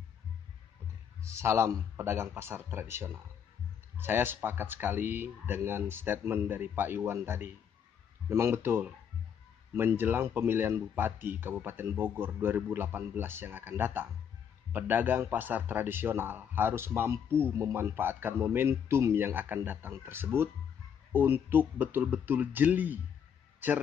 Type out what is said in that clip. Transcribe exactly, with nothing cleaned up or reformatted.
Oke. Salam pedagang pasar tradisional. Saya sepakat sekali dengan statement dari Pak Iwan tadi. Memang betul, menjelang pemilihan Bupati Kabupaten Bogor dua ribu delapan belas yang akan datang, pedagang pasar tradisional harus mampu memanfaatkan momentum yang akan datang tersebut untuk betul-betul jeli, cerdas.